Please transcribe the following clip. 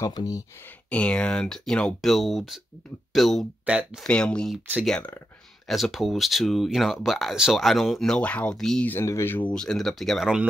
Company and, you know, build that family together, as opposed to, you know, so I don't know how these individuals ended up together. I don't